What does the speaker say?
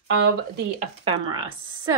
of the ephemera. So